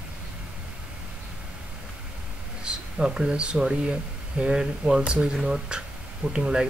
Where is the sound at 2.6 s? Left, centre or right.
Centre.